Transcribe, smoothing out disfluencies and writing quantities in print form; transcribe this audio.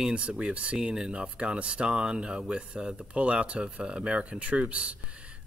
That we have seen in Afghanistan with the pullout of American troops.